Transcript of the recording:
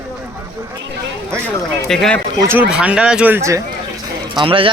এখানে প্রচুর ভান্ডারা চলছে। আমরা যা।